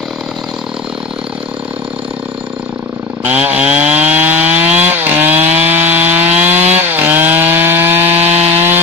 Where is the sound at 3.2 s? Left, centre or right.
Centre.